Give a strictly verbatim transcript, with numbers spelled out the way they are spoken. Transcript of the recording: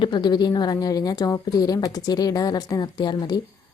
ഒരു പ്രതിവിധി എന്ന് പറഞ്ഞു കഴിഞ്ഞാൽ ചുവപ്പ് ചീരയും പച്ചച്ചീരയും ഇടകലർത്തി നിർത്തിയാൽ മതി.